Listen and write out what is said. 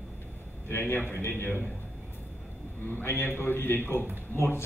Thì anh em phải nên nhớ này, anh em tôi đi đến cùng một.